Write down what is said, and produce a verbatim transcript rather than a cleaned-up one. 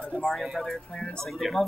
The Mario Brother players, like they love.